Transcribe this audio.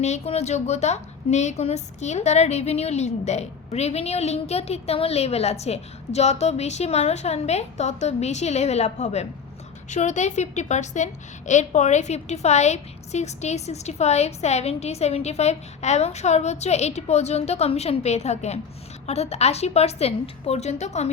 নেই কোনো যোগ্যতা, নেই কোনো স্কিল, তারা রেভিনিউ লিঙ্ক দেয়। রেভিনিউ লিঙ্কেও ঠিক তেমন লেভেল আছে, যত বেশি মানুষ আনবে তত বেশি লেভেল আপ হবে। শুরুতেই 50%, এরপরে 55, 60, 65, 70, 75 এবং সর্বোচ্চ 80 পর্যন্ত কমিশন পেয়ে থাকে, অর্থাৎ 80% পর্যন্ত।